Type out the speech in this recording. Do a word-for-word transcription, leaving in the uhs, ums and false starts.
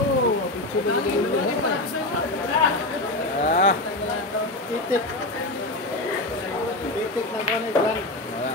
Ah. Titik. Titik ng kanay grand.